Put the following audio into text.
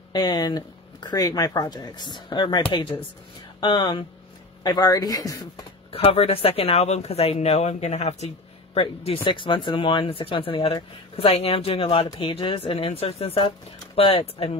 And create my projects or my pages. I've already covered a second album because I know I'm going to have to do 6 months in one and 6 months in the other, because I am doing a lot of pages and inserts and stuff, but I'm